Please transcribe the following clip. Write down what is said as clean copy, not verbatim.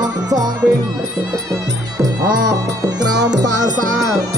សងវិញអក្រោមបាសា។